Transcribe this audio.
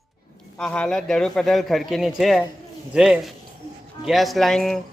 આ હાલત દડુ પટેલ ખડકીની છે, જે ગેસ લાઇન.